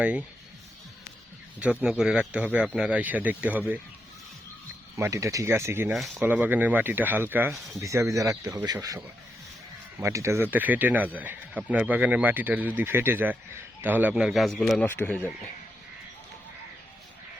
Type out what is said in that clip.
যত্ন করে রাখতে হবে, আপনার আইসা দেখতে হবে মাটিটা ঠিক আছে কিনা। কলা বাগানের মাটিটা হালকা ভিজা ভিজা রাখতে হবে সবসময়, মাটিটা যাতে ফেটে না যায়। আপনার বাগানের মাটিটা যদি ফেটে যায় তাহলে আপনার গাছগুলো নষ্ট হয়ে যাবে।